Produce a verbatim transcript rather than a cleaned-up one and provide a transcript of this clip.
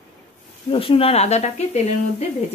রসুন আর আদাটাকে তেলের মধ্যে ভেজে।